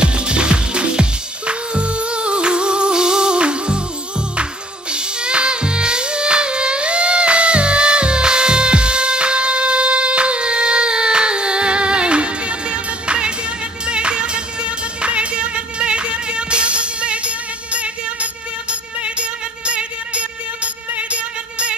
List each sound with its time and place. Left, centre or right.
0.0 s music: right
4.9 s music: right